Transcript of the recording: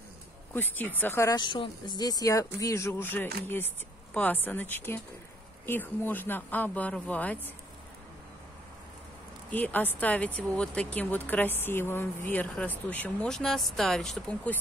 Кустится хорошо. Здесь я вижу уже есть пасыночки. Их можно оборвать и оставить его вот таким вот красивым, вверх растущим. Можно оставить, чтобы он